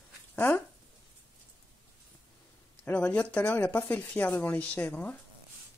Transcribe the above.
Hein? Alors Elliot, tout à l'heure, il n'a pas fait le fier devant les chèvres. Hein.